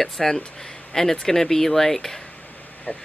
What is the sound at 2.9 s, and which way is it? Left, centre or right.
Speech, left.